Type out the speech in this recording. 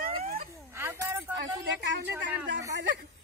ଆଉ କାହାର? ଦେଖା ହଉନି, ତାଙ୍କର ଯାହା ପାଇଲେ।